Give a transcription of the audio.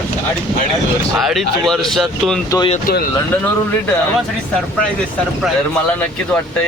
2.5 वर्षातून तो येतोय लंडनवरून रिटर्न. सर्वांसाठी सरप्राईज आहे, सरप्राईज. तर मला नक्कीच वाटतंय.